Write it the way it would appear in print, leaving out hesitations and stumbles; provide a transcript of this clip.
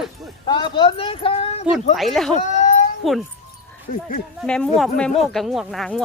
ตาผมนะครับ พุ่นไปแล้ว พุ่น แม่ม่วแม่โม่กับงวกหนางวก